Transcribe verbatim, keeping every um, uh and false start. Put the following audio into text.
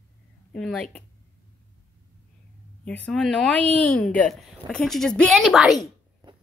I mean, like, you're so annoying. Why can't you just be anybody?